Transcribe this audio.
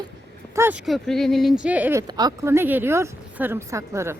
Taşköprü denilince evet akla ne geliyor? Sarımsakları.